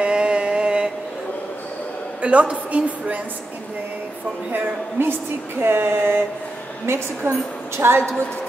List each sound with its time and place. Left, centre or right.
0.0 s mantra: right
2.2 s a woman's voice: right
4.5 s a woman's voice: right